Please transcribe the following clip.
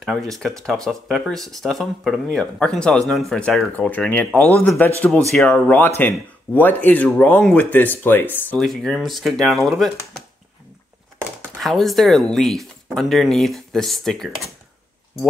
Now we just cut the tops off the peppers, stuff them, put them in the oven. Arkansas is known for its agriculture, and yet all of the vegetables here are rotten. What is wrong with this place? The leafy greens cook down a little bit. How is there a leaf underneath the sticker?